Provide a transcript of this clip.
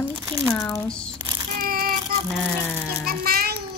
Mickey Mouse. Nah.